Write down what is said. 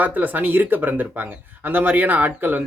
சனி இருக்க பிறந்திருப்பாங்க. அந்த மாதிரியான ஆட்கள் வந்து.